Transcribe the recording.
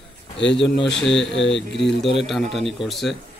এই জন্য সে গ্রিল ধরে টানাটানি করছে।